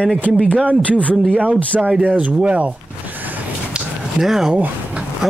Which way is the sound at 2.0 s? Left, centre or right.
Right.